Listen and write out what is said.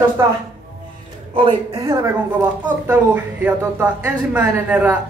Oli helvekon kova ottelu ja ensimmäinen erä.